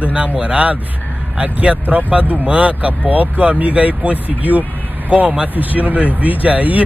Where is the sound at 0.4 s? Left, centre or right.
Right.